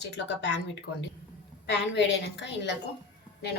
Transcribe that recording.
ఇట్లా ఒక ప్యాన్ పెట్టుకోండి. ప్యాన్ వేడైనాక ఇండ్లకు నేను